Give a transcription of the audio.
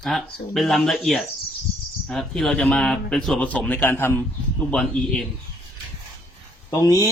นะฮะเป็นลำละเอียด นะครับที่เราจะมาเป็นส่วนผสมในการทำลูกบอล EM ตรงนี้